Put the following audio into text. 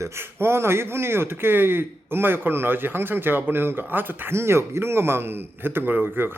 와, 나 이분이 어떻게 엄마 역할로 나오지? 항상 제가 보는 거 아주 단역 이런 것만 했던 걸.